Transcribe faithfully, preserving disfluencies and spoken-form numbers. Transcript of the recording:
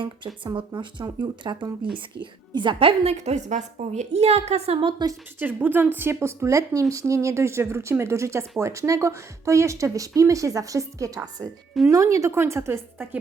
Lęk przed samotnością i utratą bliskich. I zapewne ktoś z Was powie, jaka samotność, przecież budząc się po stuletnim śnie nie dość, że wrócimy do życia społecznego, to jeszcze wyśpimy się za wszystkie czasy. No nie do końca to jest takie.